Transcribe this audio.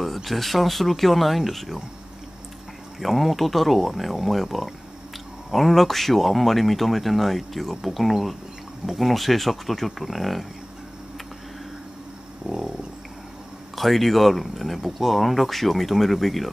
絶賛する気はないんですよ。山本太郎はね、思えば安楽死をあんまり認めてないっていうか、僕の政策とちょっとね、こう乖離があるんでね、僕は安楽死を認めるべきだ。